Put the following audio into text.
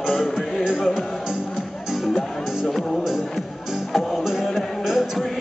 River, life is older, older than the tree.